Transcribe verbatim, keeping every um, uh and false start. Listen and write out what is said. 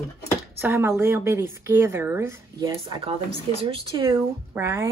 So I have my little bitty skizzers. Yes, I call them skizzers too, right?